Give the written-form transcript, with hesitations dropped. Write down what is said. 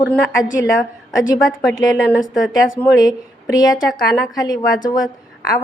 पूर्ण आजीला अजिबात पटलेलं नसतं. त्याचमुळे प्रियाच्या कानाखाली वाजवत.